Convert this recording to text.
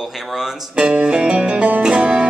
Hammer-ons.